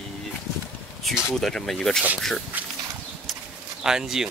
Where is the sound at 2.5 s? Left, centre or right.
Right.